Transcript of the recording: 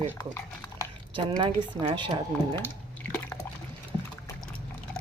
ಬೇಕು. ಚೆನ್ನಾಗಿ ಸ್ಮ್ಯಾಶ್ ಆದಮೇಲೆ.